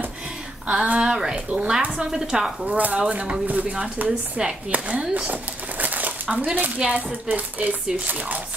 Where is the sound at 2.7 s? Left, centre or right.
Right.